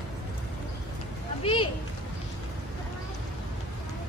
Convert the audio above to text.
Abi.